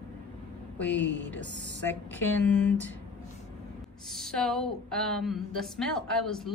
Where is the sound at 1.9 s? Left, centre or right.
Centre.